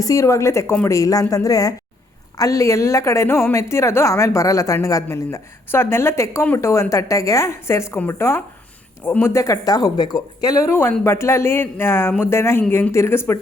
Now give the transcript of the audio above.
ಬಿಸಿ ಇರುವಾಗಲೇ ತೆಕ್ಕೊಂಬಿಡಿ, ಇಲ್ಲ ಅಂತಂದರೆ ಅಲ್ಲಿ ಎಲ್ಲ ಕಡೆನೂ ಮೆತ್ತಿರೋದು ಆಮೇಲೆ ಬರಲ್ಲ ತಣ್ಣಗಾದ್ಮೇಲಿಂದ. ಸೊ ಅದನ್ನೆಲ್ಲ ತೆಕ್ಕೊಂಬಿಟ್ಟು ಒಂದು ತಟ್ಟೆಗೆ ಸೇರಿಸ್ಕೊಂಬಿಟ್ಟು ಮುದ್ದೆ ಕಟ್ತಾ ಹೋಗಬೇಕು. ಕೆಲವರು ಒಂದು ಬಟ್ಲಲ್ಲಿ ಮುದ್ದೆನ ಹಿಂಗೆ ಹಿಂಗೆ ತಿರುಗಿಸ್ಬಿಟ್ಟು.